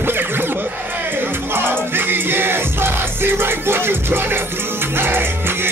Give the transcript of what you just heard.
Hey, come on, nigga, yeah, slide, see right what you tryna. Hey.